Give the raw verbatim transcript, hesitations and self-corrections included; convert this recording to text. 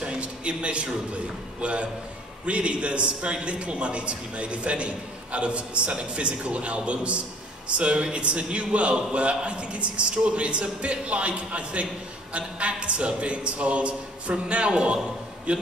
Changed immeasurably, where really there's very little money to be made, if any, out of selling physical albums. So it's a new world where I think it's extraordinary. It's a bit like, I think, an actor being told, from now on, you're